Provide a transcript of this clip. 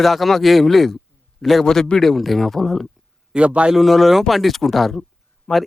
దాకా మాకు ఏం లేదు, లేకపోతే బీడే ఉంటాయి మా పొలాలు. ఇక బాయిలు ఉన్న వాళ్ళు ఏమో పండించుకుంటారు. మరి.